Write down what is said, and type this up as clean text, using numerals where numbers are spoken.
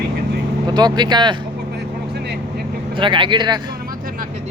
તો કઈ કા જરાક આગળ રાખ. માથે નાખી.